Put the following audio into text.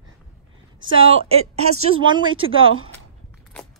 So it has just one way to go.